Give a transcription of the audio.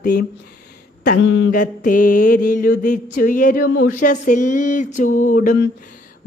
തങ്കത്തേരിലുദിച്ചുയരുമുഷസിൽ ചൂടും.